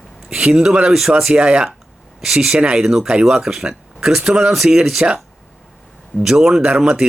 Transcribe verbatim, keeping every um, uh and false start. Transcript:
ഹിന്ദുമതവിശ്വാസിയായ ശിഷ്യനായിരുന്നു കരുവാകൃഷ്ണൻ. ക്രിസ്തുമതം സ്വീകരിച്ച ജോൺ ധർമ്മ.